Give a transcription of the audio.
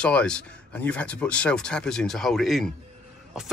Size, and you've had to put self-tappers in to hold it in.